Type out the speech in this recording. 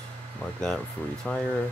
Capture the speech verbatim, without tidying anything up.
Mark that for retire.